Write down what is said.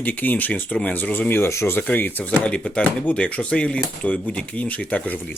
Будь-який інший інструмент, зрозуміло, що закриється, взагалі питань не буде. Якщо цей вліз, то і будь-який інший також вліз.